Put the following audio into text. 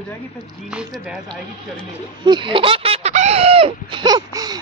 जाएगी, फिर जीने से भैंस आएगी चढ़ने।